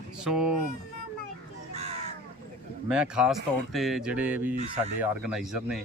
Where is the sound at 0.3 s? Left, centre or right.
Centre.